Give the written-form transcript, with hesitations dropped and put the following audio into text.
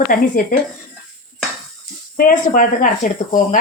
தண்ணி சேர்த்து பேஸ்ட் பதத்துக்கு அரைச்சி எடுத்துக்கோங்க.